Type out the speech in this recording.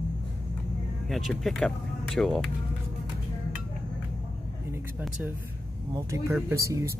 You got your pickup tool. Inexpensive, multi-purpose used.